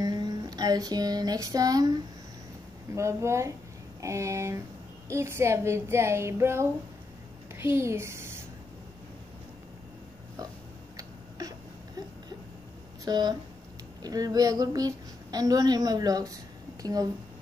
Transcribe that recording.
I'll see you next time. Bye bye. And it's every day, bro. Peace. So it will be a good peace. And don't hate my vlogs. King of.